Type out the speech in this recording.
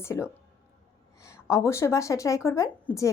অবশ্যই বাসায় ট্রাই করবেন। যে।